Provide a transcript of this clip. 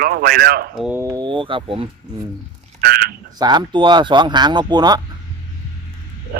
รอไว้แล้ว โอ้ครับผม สามตัวสองหางเนาะปูเนาะ